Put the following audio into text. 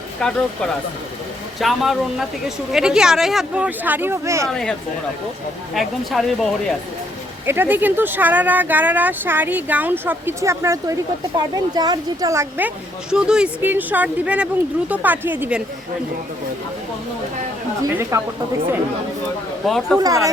Cutwork করা আছে। জামা, ওড়না থেকে শুরু করে এটা কি 2.5 হাত বহর শাড়ি হবে? 2.5 হাত বহর আপু, একদম শাড়ির বহরই আছে। এটা দিয়ে কিন্তু সারারা, গারারা, শাড়ি, গাউন সবকিছু আপনারা তৈরি করতে পারবেন। যার যেটা লাগবে শুধু স্ক্রিনশট দিবেন এবং দ্রুত পাঠিয়ে দিবেন। এই যে কাপড়টা দেখছেন, বহরটা ফুল। ফুল।